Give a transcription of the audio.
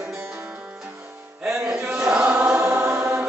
And John.